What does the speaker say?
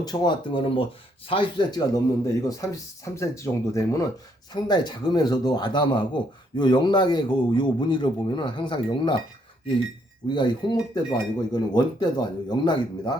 원청어 같은 거는 뭐 40cm가 넘는데 이건 33cm 정도 되면은 상당히 작으면서도 아담하고, 요 영락의 요 무늬를 보면은 항상 영락, 우리가 이 홍무대도 아니고 이거는 원대도 아니고 영락입니다.